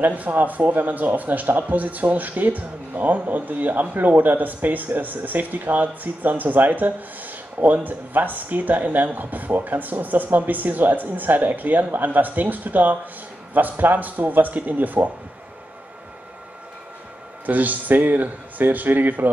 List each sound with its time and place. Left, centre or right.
0.0 s speech: right
17.5 s speech: right